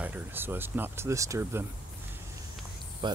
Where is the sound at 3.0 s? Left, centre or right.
Centre.